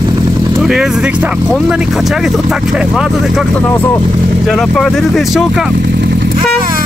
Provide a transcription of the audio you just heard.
とりあえずできた。こんなに勝ち上げとったっけ。まあ後で角度直そう。じゃあラッパが出るでしょうか。